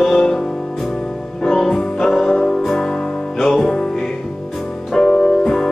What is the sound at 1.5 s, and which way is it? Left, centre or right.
Music, centre.